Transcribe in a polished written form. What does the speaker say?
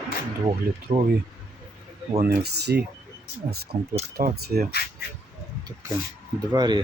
Двохлітрові. Вони всі. С-комплектація. Таке двері.